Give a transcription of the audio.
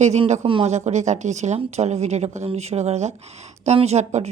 সেই দিনটা খুব মজা করে কাটিয়েছিলাম। চলো ভিডিওটা প্রথম শুরু করা যাক। তো আমি ঝটপট।